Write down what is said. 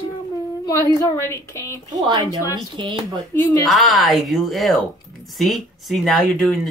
Well, he's already came. Well, I know he came, but you missed. Ah, you ill. See? See, now you're doing the